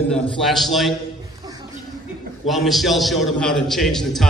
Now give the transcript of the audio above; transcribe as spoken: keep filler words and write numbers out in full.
The flashlight while Michelle showed him how to change the tire.